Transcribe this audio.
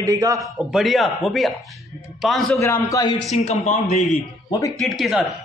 का और बढ़िया, वो भी 500 ग्राम का heat sink compound देगी, वो भी किट के साथ।